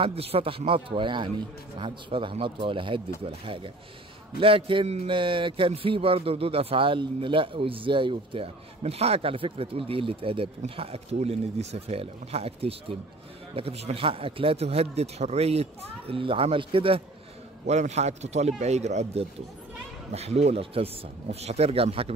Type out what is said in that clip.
محدش فتح مطوه يعني، محدش فتح مطوه ولا هدد ولا حاجة، لكن كان في برضه ردود أفعال ان لا وازاي وبتاع. من حقك على فكرة تقول دي قلة أدب، ومن حقك تقول ان دي سفاله، ومن حقك تشتم، لكن مش من حقك لا تهدد حرية اللي عمل كده، ولا من حقك تطالب باي إجراءات ضده. محلولة القصة، ومش هترجع محاكم.